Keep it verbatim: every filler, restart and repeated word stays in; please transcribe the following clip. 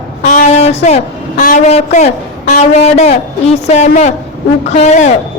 आळस, आवक, आवड, इसम, उखळ.